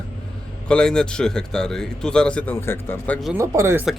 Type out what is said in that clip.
Kolejne 3 hektary i tu zaraz 1 hektar. Także no parę jest takich.